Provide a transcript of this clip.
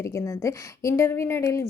ഇരിക്കുന്നത്. ഇന്റർവ്യൂവിനിടയിൽ.